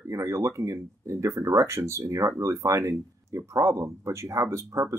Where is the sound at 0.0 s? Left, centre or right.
Right.